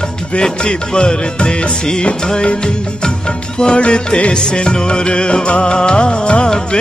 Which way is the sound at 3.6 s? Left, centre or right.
Left.